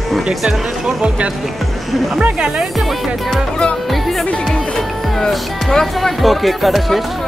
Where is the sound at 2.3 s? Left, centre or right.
Right.